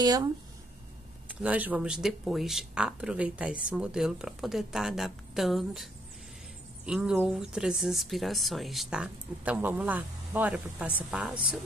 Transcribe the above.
Nós vamos depois aproveitar esse modelo para poder estar adaptando em outras inspirações, tá? Então, vamos lá, bora pro passo a passo?